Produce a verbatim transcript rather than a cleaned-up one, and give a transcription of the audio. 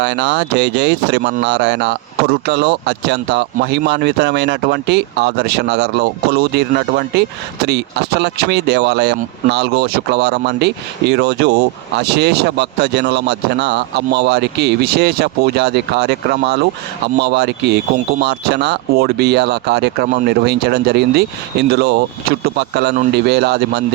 నారాయణ జై జై శ్రీమన్నారాయణ. కోరుట్లలో అత్యంత మహిమాన్వితమైనటువంటి ఆదర్శ నగర్లో కొలువుదీరినటువంటి శ్రీ అష్టలక్ష్మి దేవాలయం నాలుగో శుక్రవారం అండి. ఈరోజు అశేష భక్తజనుల మధ్యన అమ్మవారికి విశేష పూజాది కార్యక్రమాలు, అమ్మవారికి కుంకుమార్చన, ఓడిబియ్యాల కార్యక్రమం నిర్వహించడం జరిగింది. ఇందులో చుట్టుపక్కల నుండి వేలాది మంది.